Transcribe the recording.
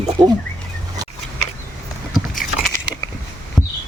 คุ้ม